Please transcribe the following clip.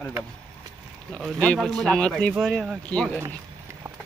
अब दिएपछि समात्नै पर्यो, के गर्ने।